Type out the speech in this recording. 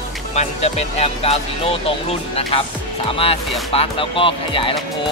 มันจะเป็นแอมป์ Ground Zero ตรงรุ่นนะครับ สามารถเสียบปลั๊กแล้วก็ขยายลำโพ